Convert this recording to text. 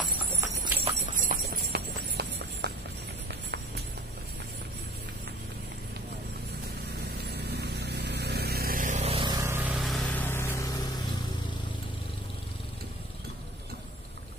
(no speech)